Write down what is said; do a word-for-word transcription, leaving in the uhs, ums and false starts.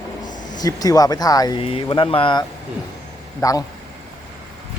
คลิปที่ว่าไปถ่ายวันนั้นมา อืม ดัง